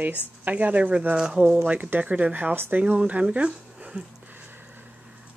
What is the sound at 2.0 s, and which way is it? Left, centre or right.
Speech, right.